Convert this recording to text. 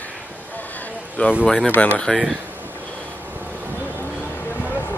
जो आपके भाई ने पहन रखा है ये।